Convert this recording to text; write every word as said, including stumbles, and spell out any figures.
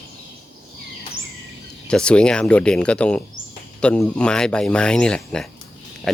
จะสวยงามโดดเด่นก็ต้อง ต้นไม้ใบไม้นี่แหละนะ